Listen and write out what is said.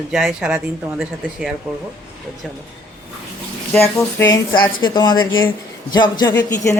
যায় সারাদিন তোমাদের সাথে শেয়ার করব। তো চলো দেখো ফ্রেন্ডস, আজকে তোমাদেরকে ঝকঝকে কিচেনে।